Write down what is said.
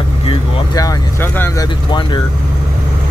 Google. I'm telling you, sometimes I just wonder.